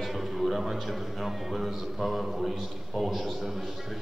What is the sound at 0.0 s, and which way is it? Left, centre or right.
A man's voice, centre.